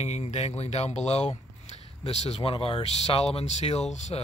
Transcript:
Hanging, dangling down below. This is one of our Solomon seals.